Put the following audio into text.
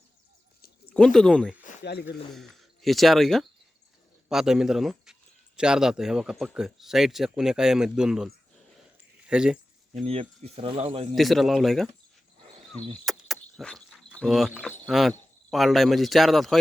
कोणतं दोन आहे? ते अलीकडलं दोन. हे चार आहे का? पाहता मित्रांनो, चार दात आहे. हे बघा, पक्क साईडच्या कुण्या काय आहेत दोन दोन. हे जे यांनी एक तिसरा लावला. तिसरा लावलाय का? हो, हां, पालडाय म्हणजे चार दात.